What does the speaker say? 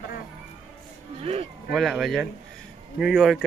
Wala ba dyan? New Yorker.